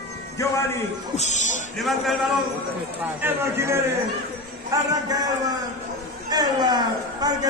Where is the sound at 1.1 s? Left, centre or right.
Left.